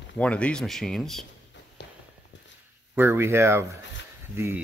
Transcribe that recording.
One of these machines where we have the